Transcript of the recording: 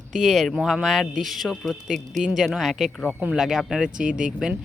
মহামায়ার দৃশ্য প্রত্যেক দিন যেন এক এক রকম লাগে, আপনারা চেয়ে দেখবেন।